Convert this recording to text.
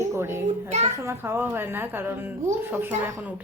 করি। আর সবসময় খাওয়া হয় না, কারণ সবসময় এখন উঠে।